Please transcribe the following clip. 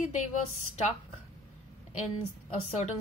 They were stuck in a certain